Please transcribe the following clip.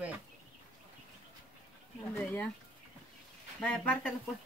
Hombre, ya. Vaya, pártelo pues.